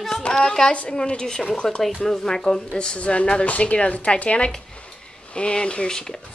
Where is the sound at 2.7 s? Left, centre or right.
Left.